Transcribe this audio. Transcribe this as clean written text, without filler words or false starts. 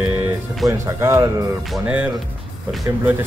Se pueden sacar, poner. Por ejemplo, este